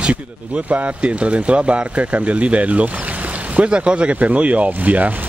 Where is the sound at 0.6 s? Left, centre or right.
Right.